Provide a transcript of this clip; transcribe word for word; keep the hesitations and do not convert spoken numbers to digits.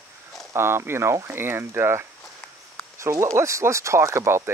Um, you know, and uh, so let, let's let's talk about that.